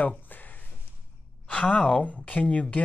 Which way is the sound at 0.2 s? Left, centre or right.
Left.